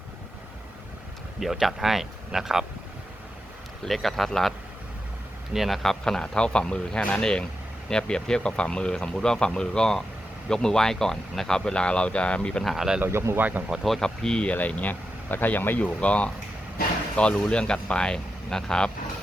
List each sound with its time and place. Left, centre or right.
1.4 s speech: centre
3.8 s speech: centre
5.5 s speech: centre
12.6 s speech: centre
13.1 s speech: right
13.8 s speech: centre
14.4 s speech: left